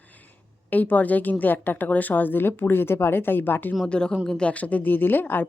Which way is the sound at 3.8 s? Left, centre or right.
Centre.